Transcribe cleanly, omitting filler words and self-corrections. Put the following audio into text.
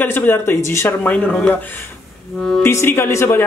काली से बजा रहे तो ये G sharp minor हो गया। तीसरी काली से बजा।